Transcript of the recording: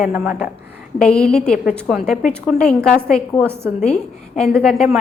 అన్నమాట. డైలీ తెప్పించుకుంటే ఇంకాస్త ఎక్కువ వస్తుంది. ఎందుకంటే.